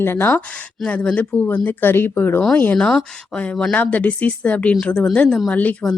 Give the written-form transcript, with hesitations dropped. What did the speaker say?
இல்லைன்னா அது வந்து பூ வந்து கருகி போயிடும். ஏன்னா one of the disease அப்படின்றது வந்து இந்த மல்லிக்கு வந்து.